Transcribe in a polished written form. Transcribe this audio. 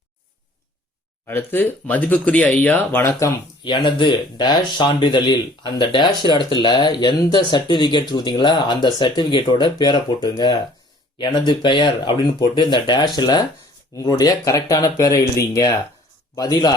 அடுத்து மதிப்புக்குரிய ஐயா வணக்கம், எனது டேஷ் சான்றிதழில் அந்த டேஷ் இடத்துல எந்த சர்டிஃபிகேட் கொடுத்தீங்களா அந்த சர்டிஃபிகேட்டோட பேரை போட்டுங்க. எனது பெயர் அப்படின்னு போட்டு இந்த டேஷில் உங்களுடைய கரெக்டான பேரை எழுதிங்க. பதிலாக.